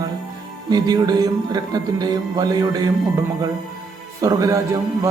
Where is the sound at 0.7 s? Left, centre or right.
Centre.